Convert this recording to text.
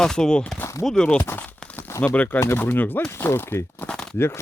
Масово буде розпуск набрякання бруньок, значить, все окей. Якщо